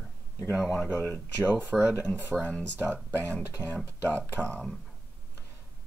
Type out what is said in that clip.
You're going to want to go to jofredandfriends.bandcamp.com.